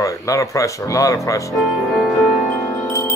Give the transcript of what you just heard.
Right, a lot of pressure, a lot of pressure.